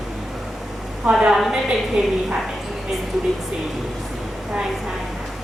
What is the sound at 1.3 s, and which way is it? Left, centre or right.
Speech, centre.